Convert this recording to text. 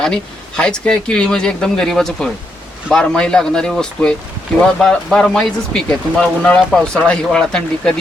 आणि हायच काय, केळी म्हणजे एकदम गरिबाचं फळ आहे. बारमाही लागणारी वस्तू आहे किंवा बारमाहीचंच पीक आहे. तुम्हाला उन्हाळा, पावसाळा, हिवाळा, थंडी कधी.